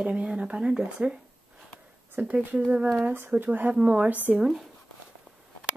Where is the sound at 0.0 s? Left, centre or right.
Right.